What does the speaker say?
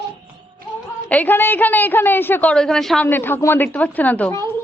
এইখানে এইখানে এখানে এসে করো, এখানে সামনে ঠাকুমা দেখতে পাচ্ছে না তো।